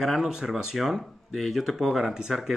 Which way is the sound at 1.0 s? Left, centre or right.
Centre.